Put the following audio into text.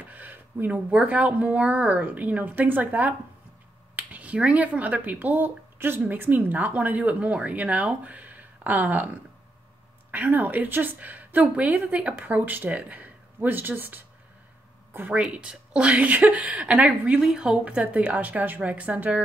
you know, work out more, or, you know, things like that. Hearing it from other people just makes me not want to do it more, you know? I don't know. It just, the way that they approached it was just great. Like, and I really hope that the Oshkosh Rec Center